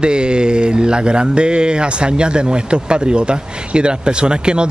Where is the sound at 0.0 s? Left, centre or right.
Right.